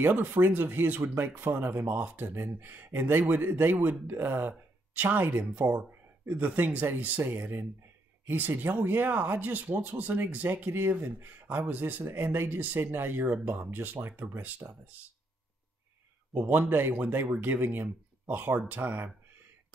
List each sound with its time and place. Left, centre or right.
0.0 s speech: right
16.4 s speech: right